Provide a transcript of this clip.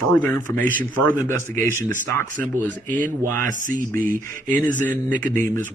Further information, further investigation. The stock symbol is NYCB. N is in Nicodemus,